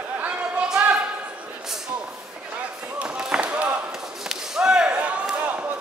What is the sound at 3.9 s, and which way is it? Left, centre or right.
Basketball bounce, centre.